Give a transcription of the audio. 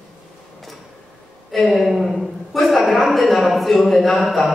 Questa grande narrazione nata